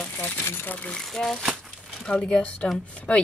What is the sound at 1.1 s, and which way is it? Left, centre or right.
Speech, centre.